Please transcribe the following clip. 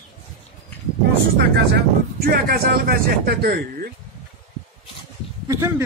Onsuz da güya qəzalı vəziyyətdə deyil. Bütün.